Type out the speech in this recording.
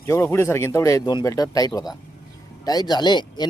जेवढं पुढे सरकीन तेवढे दोन बेल्ट टाईट होता. टाईट झाले.